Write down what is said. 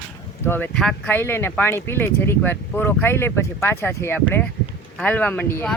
તો હવે થાક ખાઈ લઈને પાણી પી લે, જરીક વાર પોરો ખાઈ લે, પછી પાછા છે આપણે હાલવા માંડીએ.